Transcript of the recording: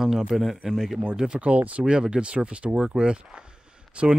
Hung up in it and make it more difficult. So we have a good surface to work with. So.